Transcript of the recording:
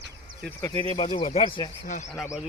તીર્થ કચેરી બાજુ વધારશે અને આ બાજુ.